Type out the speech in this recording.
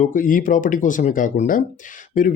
ఈ ప్రాపర్టీ కోసమే కాకుండా మీరు.